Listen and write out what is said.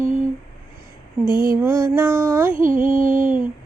देव नाही.